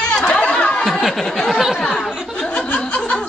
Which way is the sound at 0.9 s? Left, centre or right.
Centre.